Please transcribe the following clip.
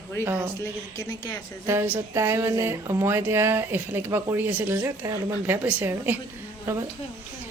কেনেকে আছে? তাৰপিছত তাই মানে মই এতিয়া এইফালে কিবা কৰি আছিলোঁ যে, তাই অলপমান বেয়া পাইছে আৰু অলপমান।